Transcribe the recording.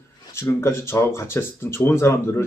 지금까지 저하고 같이 했었던 좋은 사람들을.